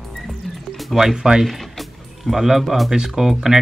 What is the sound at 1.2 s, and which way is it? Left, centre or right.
Speech, right.